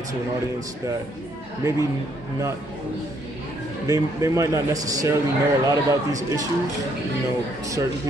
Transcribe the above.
To an audience that maybe not, they might not necessarily know a lot about these issues, you know, certain